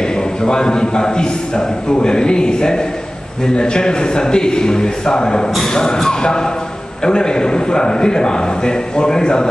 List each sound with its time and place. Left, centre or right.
0.4 s a man's voice: centre